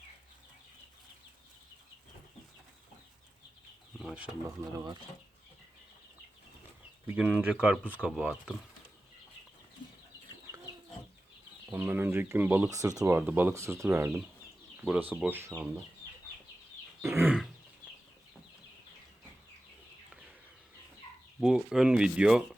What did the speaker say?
Maşallahları var. Bir gün önce karpuz kabuğu attım. Ondan önceki gün balık sırtı vardı. Balık sırtı verdim. Burası boş şu anda. Bu ön video.